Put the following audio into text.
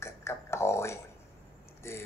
Cấp hội. Thì.